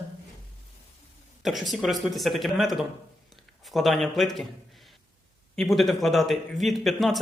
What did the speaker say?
Так що всі користуйтеся таким методом вкладання плитки і будете вкладати від 15.